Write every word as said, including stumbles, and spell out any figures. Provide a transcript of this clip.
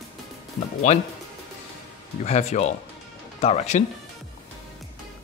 Number one, you have your direction.